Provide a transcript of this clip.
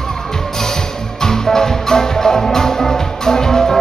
(no speech)